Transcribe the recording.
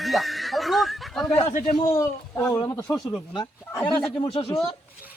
Paracetamol, ও আমার তো শ্বশুর হবো না, প্যারাসিটামল শ্বশুর।